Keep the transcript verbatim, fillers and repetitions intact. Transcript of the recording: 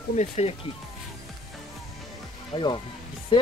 Comecei aqui. Aí, ó, de